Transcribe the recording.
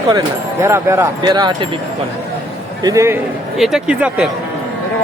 করেন না? বেড়া বেড়া। বেড়া হাটে বিক্রি করেন। এই যে এটা কি জাতের?